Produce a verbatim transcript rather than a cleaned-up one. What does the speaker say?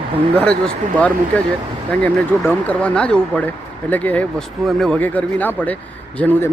ભંગાર જ વસ્તુ બહાર મૂકે છે, કારણ કે એમને જો ડમ્પ કરવા ના જવું પડે, એટલે કે એ વસ્તુ એમને વગે કરવી ના પડે જેનું.